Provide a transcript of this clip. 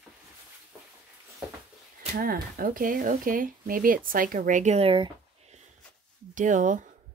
Huh, okay, okay. Maybe it's like a regular dill.